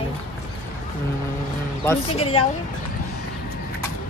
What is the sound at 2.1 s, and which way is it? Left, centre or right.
Speech, centre.